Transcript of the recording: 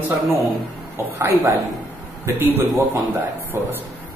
Are known of high value, the team will work on that first.